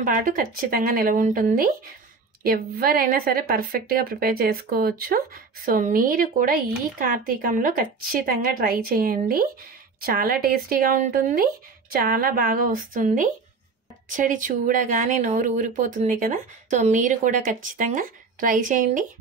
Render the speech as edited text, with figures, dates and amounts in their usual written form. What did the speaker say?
పాటు ఖచ్చితంగా నిలవ ఉంటుంది. ఎవరైనా సరే పర్ఫెక్ట్గా ప్రిపేర్ చేసుకోవచ్చు. సో మీరు కూడా ఈ కార్తీకంలో ఖచ్చితంగా ట్రై చేయండి. చాలా టేస్టీగా ఉంటుంది, చాలా బాగా వస్తుంది. పచ్చడి చూడగానే నోరు ఊరిపోతుంది కదా. సో మీరు కూడా ఖచ్చితంగా ట్రై చేయండి.